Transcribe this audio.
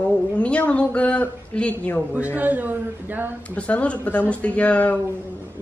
У меня много летней обуви. Босоножек, да. Босоножек, потому что я